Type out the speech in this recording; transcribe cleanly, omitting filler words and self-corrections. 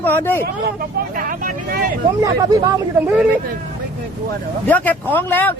ก่อนดิ ผมอยากกับพี่บ่าวมาอยู่ตรงนี้นี่ เดี๋ยวเก็บของแล้ว